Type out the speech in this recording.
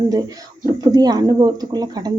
ஒரு புதிய அனுபவத்துக்குள்ளே கடந்து.